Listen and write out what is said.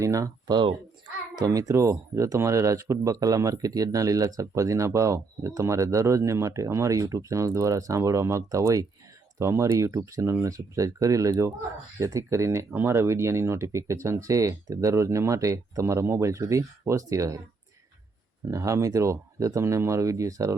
ભાવ. તો મિત્રો, જો તમારે રાજકોટ બકાલા માર્કેટ યાર્ડના લીલા શાકભાજીના ભાવ જો તમારે દરરોજને માટે અમારી યુટ્યુબ ચેનલ દ્વારા સાંભળવા માગતા હોય તો અમારી યુટ્યુબ ચેનલને સબસ્ક્રાઈબ કરી લેજો, જેથી કરીને અમારા વિડીયોની નોટિફિકેશન છે તે દરરોજને માટે તમારા મોબાઈલ સુધી પહોંચતી રહે. અને હા મિત્રો, જો તમને અમારો વિડીયો સારો